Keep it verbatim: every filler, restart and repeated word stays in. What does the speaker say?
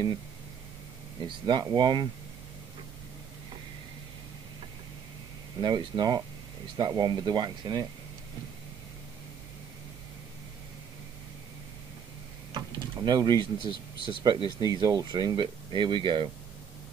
It's that one. No, it's not. It's that one with the wax in it. I've no reason to suspect this needs altering, but here we go.